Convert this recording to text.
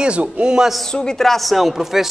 Uma subtração.